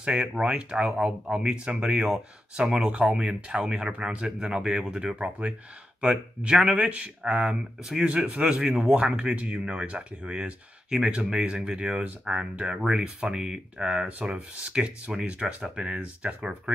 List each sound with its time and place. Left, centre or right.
0.0 s speech: centre
6.7 s speech: right
15.8 s speech: right